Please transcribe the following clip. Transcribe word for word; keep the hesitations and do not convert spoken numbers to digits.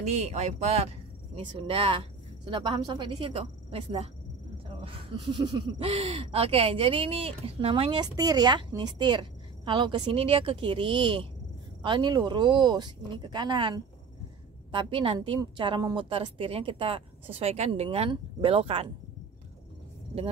Tadi wiper ini sudah sudah paham sampai di situ, Lesda? Oke, jadi ini namanya setir ya. Ini setir. Kalau ke sini dia ke kiri. Kalau ini lurus, ini ke kanan. Tapi nanti cara memutar setirnya kita sesuaikan dengan belokan. Dengan